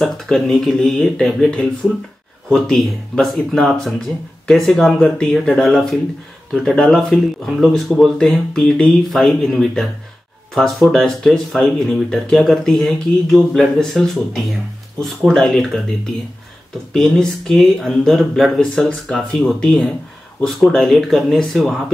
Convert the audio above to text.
सख्त करने के लिए ये टैबलेट हेल्पफुल होती है। बस इतना आप समझें। कैसे काम करती है टडालाफिल? तो टडालाफिल हम लोग इसको बोलते हैं PDE5 inhibitor, phosphodiesterase 5 inhibitor. क्या करती है कि जो ब्लड वेसल्स होती हैं उसको डायलेट कर देती है। तो पेनिस के अंदर ब्लड वेसल्स काफ़ी होती हैं, उसको डायलेट करने से वहाँ पे